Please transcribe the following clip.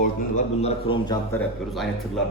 Orijinali var. Bunlara krom jantlar yapıyoruz. Aynı tırlar.